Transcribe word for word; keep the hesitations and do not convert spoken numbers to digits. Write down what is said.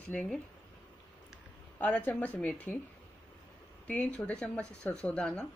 लेंगे, आधा चम्मच मेथी, तीन छोटे चम्मच सरसों दाना।